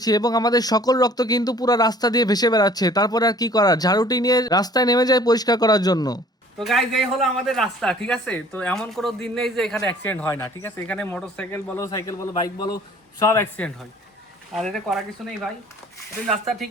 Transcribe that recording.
এবং আমাদের সকল রক্ত কিন্তু পুরো রাস্তা দিয়ে ভেসে বেড়াচ্ছে। তারপরে আর কি করার, ঝাড়ুটি নিয়ে রাস্তায় নেমে যায় পরিষ্কার করার জন্য। তো গাইজ, এই হলো আমাদের রাস্তা, ঠিক আছে? তো এমন কোনো দিন নেই যে এখানে অ্যাক্সিডেন্ট হয় না, ঠিক আছে? এখানে মোটর সাইকেল বলো, সাইকেল বলো, বাইক বলো, সব অ্যাক্সিডেন্ট হয়। আর এটা করা কিছু নেই ভাই, এটা রাস্তা ঠিক।